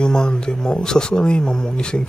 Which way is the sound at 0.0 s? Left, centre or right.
Left.